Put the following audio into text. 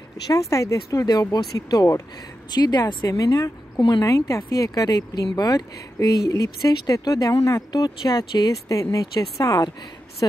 Și asta e destul de obositor, ci de asemenea, cum înaintea fiecărei plimbări îi lipsește totdeauna tot ceea ce este necesar să